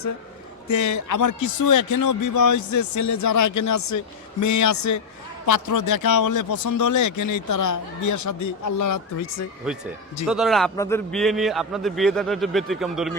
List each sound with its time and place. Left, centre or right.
0.7 s a man's voice: left
10.2 s a man's voice: centre